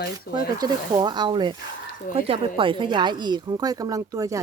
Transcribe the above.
ค่อยก็จะได้ขอเอาเลย ค่อยจะไปปล่อยขยายอีกของค่อยกำลังตัวใหญ่